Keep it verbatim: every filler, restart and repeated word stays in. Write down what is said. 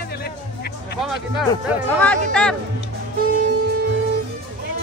Vamos a quitar. Vamos a quitar.